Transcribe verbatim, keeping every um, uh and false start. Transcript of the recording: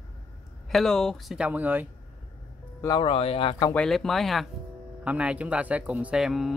Hello, xin chào mọi người. Lâu rồi không quay clip mới ha. Hôm nay chúng ta sẽ cùng xem.